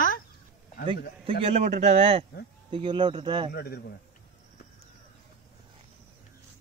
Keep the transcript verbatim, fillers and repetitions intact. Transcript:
தூக்கி தூக்கி வெளில போட்டுட்டாவே, தூக்கி வெளில விட்டுட்டா. முன்னாடி திருப்புங்க.